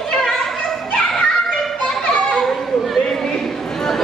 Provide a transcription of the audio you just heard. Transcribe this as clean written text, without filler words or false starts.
Baby.